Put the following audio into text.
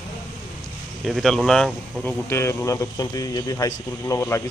ଏ ଦୁଇଟା ଲୁନାରୁ ଗୋଟେ ଲୁନା ଦେଖୁଛନ୍ତି, ଇଏ ବି high security number ଲାଗି।